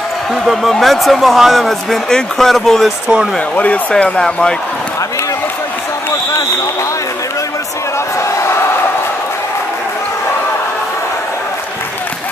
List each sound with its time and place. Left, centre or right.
0.3 s a man's voice: centre
3.5 s speech: left